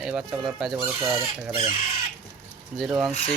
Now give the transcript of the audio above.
এই বাচ্চাগুলোর প্রাইস পড়বে 6000 টাকা। দেখেন 016।